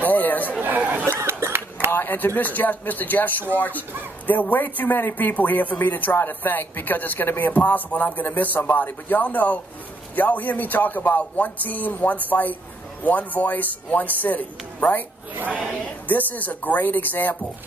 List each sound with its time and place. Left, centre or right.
0.0 s chatter: left
0.5 s speech: right
1.2 s a sound: right
1.9 s a man's voice: left
15.3 s speech: right
16.1 s a man's voice: left